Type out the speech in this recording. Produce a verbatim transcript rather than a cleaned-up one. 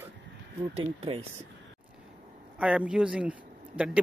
rooting trays. I am using the dip.